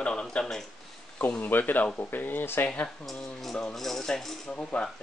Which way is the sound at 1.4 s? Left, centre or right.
Left.